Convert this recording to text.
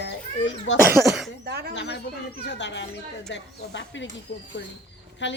এই বছর আমার বলতে কিসে দাঁড়া, আমি তো দেখ বাপিরে কি করি খালি।